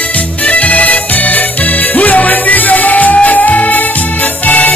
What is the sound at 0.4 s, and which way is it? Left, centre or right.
Music, left.